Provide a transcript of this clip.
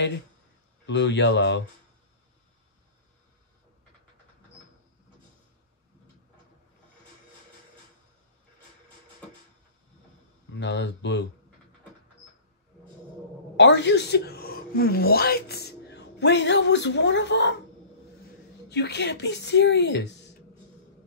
Blue, yellow. No, that's blue. Are you what? Wait, that was one of them? You can't be serious.